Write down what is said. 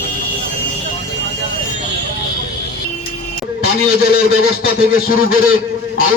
পানীয় জলের ব্যবস্থা থেকে শুরু করে।